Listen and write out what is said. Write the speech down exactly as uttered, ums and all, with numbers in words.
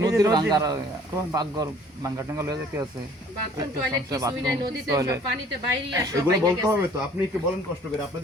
নদীর ভাঙ্গার পাকঘর ভাঙ্গা টাঙ্গা লয়ে যেতে আছে। বাথরুম টয়লেট কিছুই নাই, নদীতে সব পানিতে বাইরে। এগুলো বলতে হবে তো, আপনি একটু বলেন কষ্ট করে। আপনাদের।